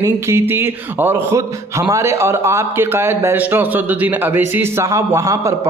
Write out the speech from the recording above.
की थी और ख़ुद हमारे और आपके कायद बैरिस्टर असदुद्दीन ओवैसी साहब वहां पर।